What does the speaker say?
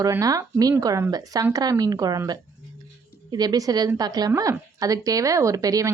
போகிறோன்னா மீன் குழம்பு, சங்கரா மீன் குழம்பு. இது எப்படி செய்கிறதுன்னு பார்க்கலாமா? அதுக்கு தேவை ஒரு பெரிய